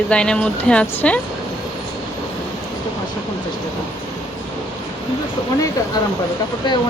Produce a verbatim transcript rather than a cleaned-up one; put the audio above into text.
ডিজাইনের মধ্যে আছে। এটা পাঁচশো পঞ্চাশ টাকা, কিন্তু অনেক আরাম পাবে কাপড়টা।